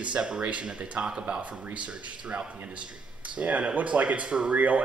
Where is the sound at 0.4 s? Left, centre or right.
Right.